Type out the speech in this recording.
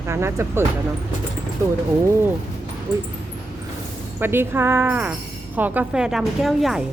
ร้านน่าจะเปิดแล้วเนาะ ตัวโอ้ อุ้ย สวัสดีค่ะ ขอกาแฟดำแก้วใหญ่